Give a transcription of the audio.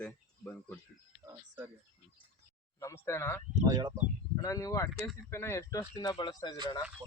ಬಂದು ಕೊಡ್ತೀವಿ. ಸರಿ, ನಮಸ್ತೆ ಅಣ್ಣ. ಹಾಂ, ಹೇಳಪ್ಪ. ಅಣ್ಣ, ನೀವು ಅಡಿಕೆ ಸಿಪ್ಪೆನ ಎಷ್ಟು ವರ್ಷದಿಂದ ಬಳಸ್ತಾ ಇದ್ದೀರಣ್ಣ?